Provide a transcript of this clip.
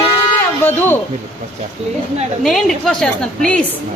అవ్వదు. నేను రిక్వెస్ట్ చేస్తున్నాను, ప్లీజ్.